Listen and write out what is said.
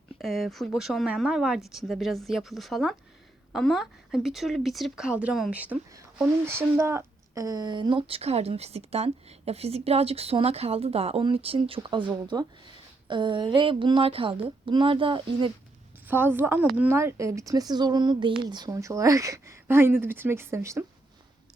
Full boş olmayanlar vardı içinde. Biraz yapılı falan. Ama hani bir türlü bitirip kaldıramamıştım. Onun dışında not çıkardım fizikten. Ya fizik birazcık sona kaldı da onun için çok az oldu. Ve bunlar kaldı. Bunlar da yine fazla ama bunlar bitmesi zorunlu değildi sonuç olarak. Ben yine de bitirmek istemiştim.